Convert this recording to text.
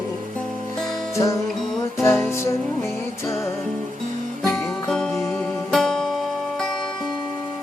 ทั้งหัวใจฉันมีเธอ เพียงคนเดียว